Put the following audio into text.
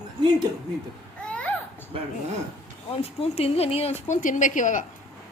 ನೀನು ತಿನ್ನು, ನೀನು ತಿನ್ನು, ಬೇಡ. ಒಂದು ಸ್ಪೂನ್ ತಿಂದ್ಲು, ನೀನು ಒಂದು ಸ್ಪೂನ್ ತಿನ್ಬೇಕು ಇವಾಗ.